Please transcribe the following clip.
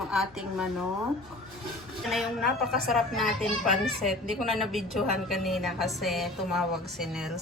Ang ating manok. Ito na yung napakasarap natin pansit. Hindi ko na nabidyohan kanina kasi tumawag si Nels.